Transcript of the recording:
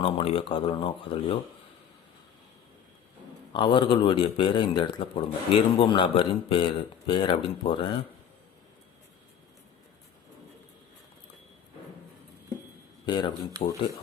மனைவியோ, காதலனோ காதலியோ அவர்களுடைய பேரை இந்த இடத்துல போடுங்க. விரும்பும் நபரின் பெயர் அப்படின்னு போடுறேன். பேர் அப்படின்னு போட்டு.